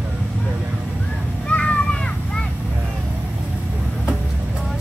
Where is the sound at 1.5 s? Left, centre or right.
Left.